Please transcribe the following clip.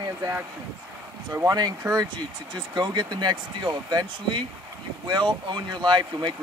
Transactions. So I want to encourage you to just go get the next deal. Eventually, you will own your life. You'll make